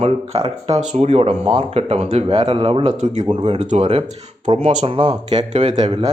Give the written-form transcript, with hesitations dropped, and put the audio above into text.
கரெக்டாக சூரியோட மார்க்கெட்டை வந்து வேறு லெவலில் தூக்கி கொண்டு போய் எடுத்துவார். ப்ரொமோஷன்லாம் கேட்கவே தேவையில்லை.